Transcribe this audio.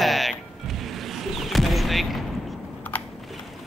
Stupid snake.